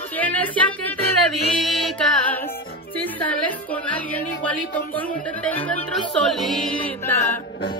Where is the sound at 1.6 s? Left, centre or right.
Centre.